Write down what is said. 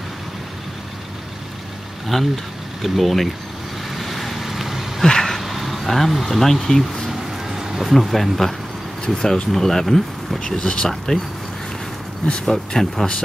And good morning. The 19th of November 2011, which is a Saturday. It's about 10 past.